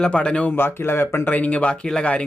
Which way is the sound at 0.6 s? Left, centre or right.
Left.